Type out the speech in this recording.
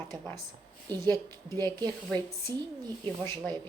Вас і для яких ви цінні і важливі.